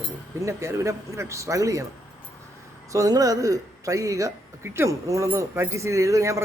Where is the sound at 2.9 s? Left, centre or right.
Right.